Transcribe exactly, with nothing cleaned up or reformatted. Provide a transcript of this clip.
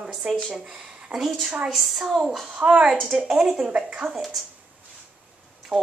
Conversation, and he tries so hard to do anything but covet.